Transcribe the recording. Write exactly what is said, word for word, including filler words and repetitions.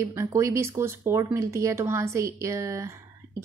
कोई भी इसको सपोर्ट मिलती है तो वहाँ से।